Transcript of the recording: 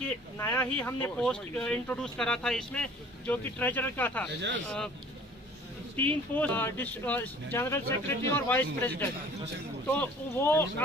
नया ही हमने post introduce करा था इसमें, जो कि ट्रेजरर का था। 3 post, general secretary और वाइस प्रेसिडेंट, तो वो।